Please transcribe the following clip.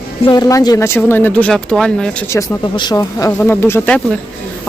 Для Ірландії, наче воно й не дуже актуально, якщо чесно, того що воно дуже тепле.